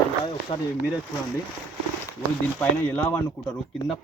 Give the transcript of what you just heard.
ఒకసారి మీరే చూడండి. దీనిపైన ఎలా వండుకుంటారు, కింద.